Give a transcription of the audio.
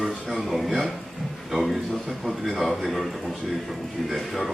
채워놓으면 여기서 세포들이 나와서 이걸 조금씩 조금씩 내 뼈로.